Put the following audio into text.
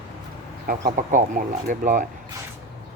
ครับเขาประกอบหมดละเรียบร้อย